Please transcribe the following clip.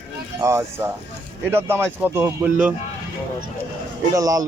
আচ্ছা, এটার দাম আজ কত হোক বললো? এটা লাল।